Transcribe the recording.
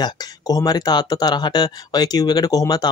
කොහොම හරි තාත්තා තරහට ඔය කිව්ව එකට කොහොමත්.